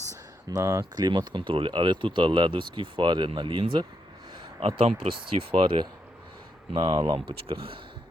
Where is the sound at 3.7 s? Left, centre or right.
Right.